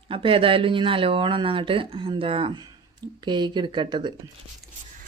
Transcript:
അപ്പോൾ ഏതായാലും ഇനി നല്ലോണം ഒന്നങ്ങോട്ട് എന്താ കേക്ക് എടുക്കട്ടത്.